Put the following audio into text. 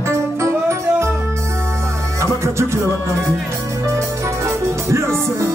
Abakajjukira bannange. Yes.